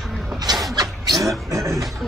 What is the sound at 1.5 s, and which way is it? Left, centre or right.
Speech, right.